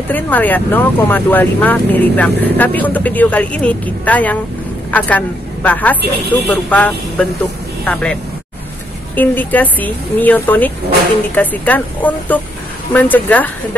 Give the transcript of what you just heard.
Ergometrin maleat 0,25 mg. Tapi untuk video kali ini kita yang akan bahas yaitu berupa bentuk tablet. Indikasi miotonik diindikasikan untuk mencegah